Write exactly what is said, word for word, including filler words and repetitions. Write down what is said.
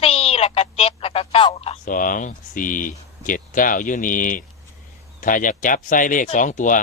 สี่แล้วก็เจ็ดแล้วก็เก้าค่ะ สองสี่เจ็ดเก้าอยู่นี่ ถ้าอยากจับใส่เลขสองตัว